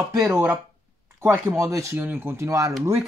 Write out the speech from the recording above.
Per ora, in qualche modo decidono di continuarlo. Lui